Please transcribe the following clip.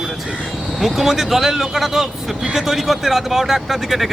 করেছে। মুখ্যমন্ত্রী দলের লোকেরা তো পিঠে তৈরি করতে রাত 12টা 1টার দিকে ডেকে।